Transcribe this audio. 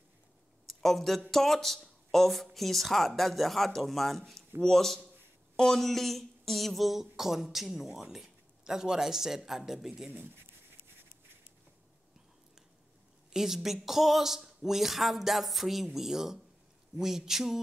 Of the thoughts of his heart, that's the heart of man, was only evil continually. That's what I said at the beginning. It's because we have that free will, we choose.